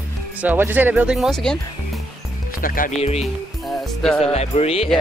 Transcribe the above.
So what did you say the building was again? Pustaka Miri. It's the library.